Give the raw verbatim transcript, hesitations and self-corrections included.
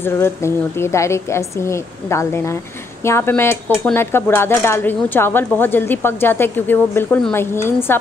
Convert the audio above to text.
ज़रूरत नहीं होती है, डायरेक्ट ऐसे ही डाल देना है। यहाँ पे मैं कोकोनट का बुरादा डाल रही हूँ। चावल बहुत जल्दी पक जाता है क्योंकि वो बिल्कुल महीन सा।